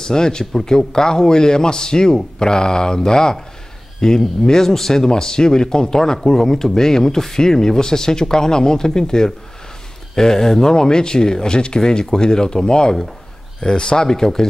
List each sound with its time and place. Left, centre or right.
0.0 s speech: left